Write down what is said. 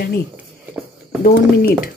आणि 2 मिनिट.